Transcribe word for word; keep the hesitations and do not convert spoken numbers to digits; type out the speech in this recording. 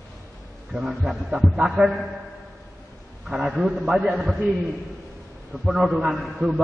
Jangan saya pecah-pecahkan, karena dulu tempatnya seperti ini, penuh dengan gelombang.